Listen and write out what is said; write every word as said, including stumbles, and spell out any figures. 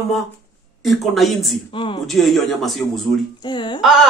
Iko na inzi, ujue hiyo nyama sio mzuri. Eh. Ah.